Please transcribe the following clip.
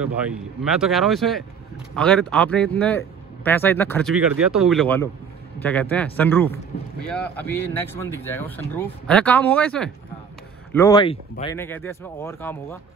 भाई मैं तो कह रहा हूँ इसमें अगर आपने इतने पैसा इतना खर्च भी कर दिया तो वो भी लगवा लो, क्या कहते हैं सनरूफ। भैया अभी नेक्स्ट मंथ दिख जाएगा सनरूफ। अच्छा काम होगा इसमें? हाँ। लो भाई, भाई ने कह दिया इसमें और काम होगा।